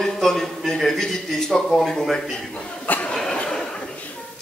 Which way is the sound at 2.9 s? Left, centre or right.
Left.